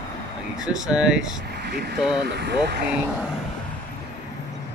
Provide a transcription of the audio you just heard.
Nag-exercise dito, nag-walking.